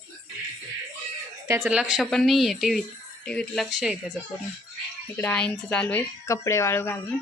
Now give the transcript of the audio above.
त्याचं लक्ष पण नाही आहे टीव्हीत, टीव्हीत लक्ष आहे त्याचं पूर्ण. इकडं आईंचं चालू आहे कपडे वाळू घालणं.